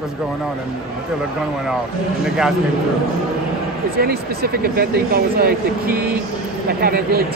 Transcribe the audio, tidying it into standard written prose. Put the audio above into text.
Was going on, and until the gun went off and the guys came through. Is there any specific event that you thought was like the key that kind of really